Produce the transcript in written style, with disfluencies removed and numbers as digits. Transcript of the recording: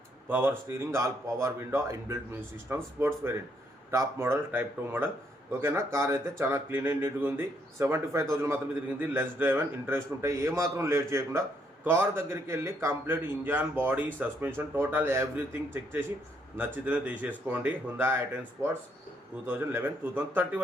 Power steering, all power window, inbuilt music system, sports variant, top model, type 2 model, ఓకేనా? Car అయితే చాలా clean and నీట్గా ఉంది. 75,000 మాత్రమే తిరిగింది, less driven. Interest ఉంటే ఏమాత్రం లేట్ చేయకుండా కార్ దగ్గరికి వెళ్ళి complete engine, body, suspension, total everything check చేసి నచ్చితేనే తీసేసుకోండి. Hyundai i10 Sports, 2011, 2031.